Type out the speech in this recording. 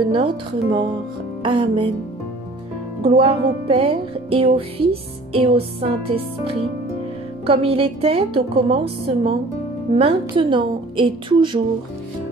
Notre mort. Amen. Gloire au Père et au Fils et au Saint-Esprit, comme il était au commencement, maintenant et toujours,